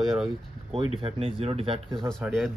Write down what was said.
वगैरह होगी, कोई डिफेक्ट नहीं, जीरो डिफेक्ट के साथ साड़ी है।